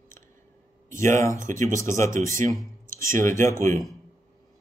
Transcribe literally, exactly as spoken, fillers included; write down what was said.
Я хотів би сказати усім щиро дякую.